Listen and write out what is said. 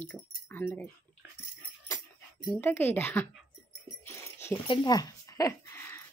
அந்த கை, இந்த கைடா, ஏண்டா?